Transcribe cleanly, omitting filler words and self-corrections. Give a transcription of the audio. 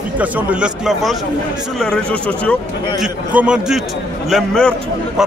De l'esclavage sur les réseaux sociaux qui commandite les meurtres par